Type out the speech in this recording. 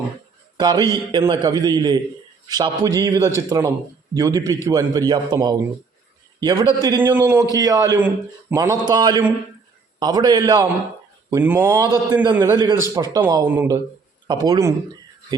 കറി എന്ന കവിതയിലെ ഷാപ്പുജീവിത ചിത്രണം ദ്യോതിപ്പിക്കുവാൻ പര്യാപ്തമാവുന്നു. എവിടെ തിരിഞ്ഞൊന്നു നോക്കിയാലും മണത്താലും അവിടെയെല്ലാം ഉന്മാദത്തിന്റെ നിഴലുകൾ സ്പഷ്ടമാവുന്നുണ്ട്. അപ്പോഴും.